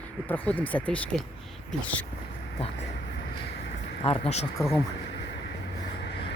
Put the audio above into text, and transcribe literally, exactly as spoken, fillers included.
І проходимося трішки пішки. Так. Гарно, що кругом.